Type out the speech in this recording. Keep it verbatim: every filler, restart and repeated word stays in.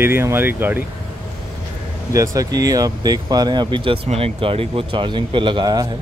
ये रही हमारी गाड़ी, जैसा कि आप देख पा रहे हैं अभी जस्ट मैंने गाड़ी को चार्जिंग पे लगाया है।